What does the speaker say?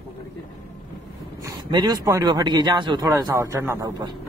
मेरी उस पॉइंट पे फट गई जहाँ से वो थोड़ा सा और चढ़ना था ऊपर।